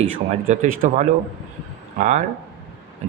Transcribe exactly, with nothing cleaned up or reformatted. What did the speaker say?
এই সময় যথেষ্ট ভালো। আর।